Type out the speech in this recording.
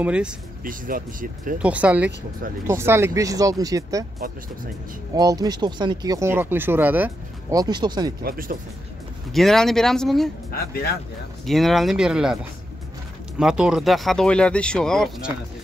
Nomeringiz? 567. 90lik. 90lik. 90lik 567. 60 92. 60 92 ga qo'ng'iroq qilishaveradi. 60 92. 60 92. Generalni beramizmi bunga? Ha, beramiz, beramiz. Generalni beriladi. Motorida, ходовой larda ish yo'q, ortiqcha.